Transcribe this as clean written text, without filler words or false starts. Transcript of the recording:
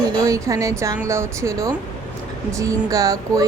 এখানে জাংলাও ছিল, ঝিঙ্গা, কই।